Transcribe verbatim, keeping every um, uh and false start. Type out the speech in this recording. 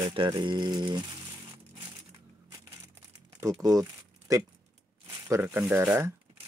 Dari buku tip berkendara.